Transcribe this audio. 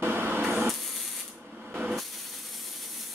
(no speech)